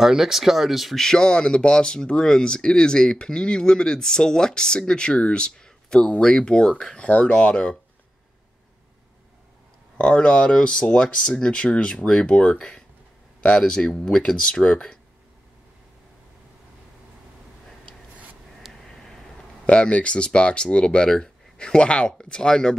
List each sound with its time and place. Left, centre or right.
0.0 s speech: centre
0.9 s speech: centre
9.9 s speech: left
18.7 s caw: centre
19.6 s speech: left